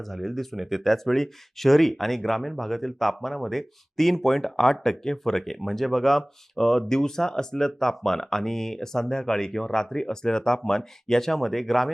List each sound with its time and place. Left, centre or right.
0.0 s speech: centre